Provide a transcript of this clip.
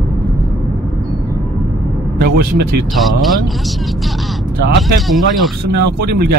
150m 유턴. 자, 앞에 공간이 없으면 꼬리 물기.